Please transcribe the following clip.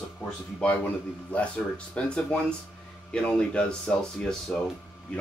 Of course, if you buy one of the lesser expensive ones, it only does Celsius, so you